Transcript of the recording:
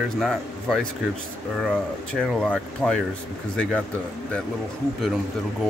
Not vice grips or Channellock pliers, because they got that little hoop in them that'll go